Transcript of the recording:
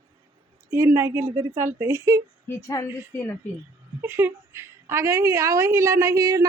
In नाही केली तरी चालतंय. ही छान दिसते ना पिन. अगं ही अव हिला नाही.